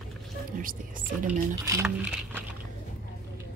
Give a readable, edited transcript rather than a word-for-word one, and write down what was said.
There's the acetaminophen.